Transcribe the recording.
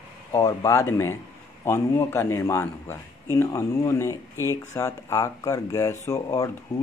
और बाद में अणुओं का निर्माण हुआ। इन अणुओं ने एक साथ आकर गैसों और धूल।